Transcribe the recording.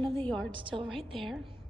Of the yard still right there.